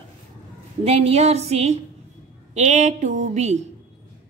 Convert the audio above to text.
Then here see A to B.